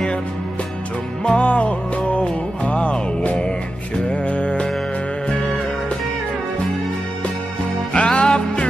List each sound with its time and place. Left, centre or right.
1.2 s music: left
7.9 s music: left